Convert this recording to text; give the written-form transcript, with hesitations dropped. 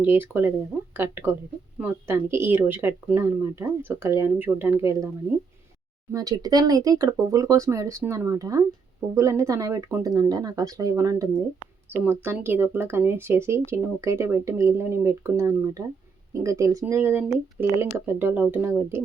చేసుకోలేదు కదా, కట్టుకోలేదు. మొత్తానికి ఈ రోజు కట్టుకున్నాను అనమాట. సో కళ్యాణం చూడడానికి వెళ్దామని. మా చిట్టి తల్లి అయితే ఇక్కడ పువ్వుల కోసం ఏడుస్తుంది అనమాట. పువ్వులన్నీ తనే పెట్టుకుంటుందంట, నాకు అసలు ఇవ్వనంటుంది. సో మొత్తానికి ఏదో ఒకలా కన్విన్స్ చేసి చిన్న హుక్ అయితే పెట్టి మిగిలినవి నేను పెట్టుకున్నాను అనమాట. ఇంకా తెలిసిందే కదండి, పిల్లలు ఇంకా పెద్దవాళ్ళు అవుతున్నా కొద్దీ.